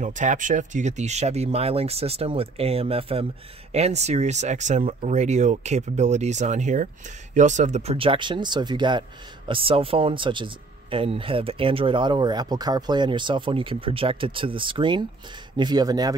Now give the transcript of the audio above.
Tap shift. You get the Chevy MyLink system with AM, FM, and Sirius XM radio capabilities on here. You also have the projection, so if you got a cell phone such as and have Android Auto or Apple CarPlay on your cell phone, you can project it to the screen. And if you have a